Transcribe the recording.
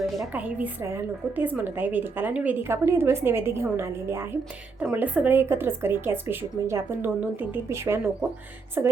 वगैरे काही विसरायला नको, तेच म्हणत आहे वेदिकाला. आणि वेदिका पण वेळेस नैवेद्य घेऊन आलेली आहे. तर म्हटलं सगळे एकत्रच कर एकाच पिशवीत, म्हणजे आपण दोन दोन तीन तीन पिशव्या नको, सगळे.